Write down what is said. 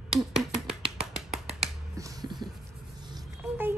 Anh tay.